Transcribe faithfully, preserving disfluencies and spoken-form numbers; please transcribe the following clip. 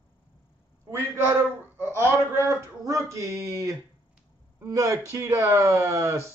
We've got a autographed rookie, Nikita.